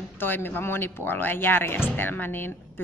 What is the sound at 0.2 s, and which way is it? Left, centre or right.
A woman's voice, left.